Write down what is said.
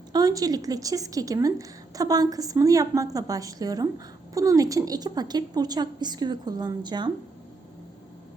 Öncelikle cheesecake'imin taban kısmını yapmakla başlıyorum. Bunun için 2 paket burçak bisküvi kullanacağım.